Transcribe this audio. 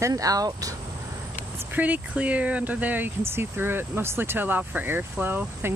Thinned out. It's pretty clear under there. You can see through it, mostly to allow for airflow.